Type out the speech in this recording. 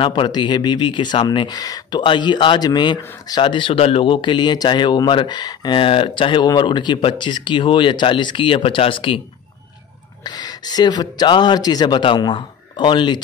पड़ती है बीवी के सामने। तो आइए आज मैं शादीशुदा लोगों के लिए, चाहे उम्र उनकी 25 की हो या 40 की या 50 की, सिर्फ 4 चीज़ें बताऊंगा, ओनली।